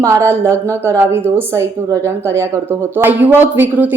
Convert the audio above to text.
મારા લગ્ન કરાવી દો સહિતનું રટણ કર્યા કરતો હતો. આ યુવક વિકૃતિ.